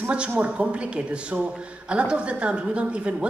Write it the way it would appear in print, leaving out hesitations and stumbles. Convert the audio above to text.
Much more complicated. So a lot of the times we don't even want.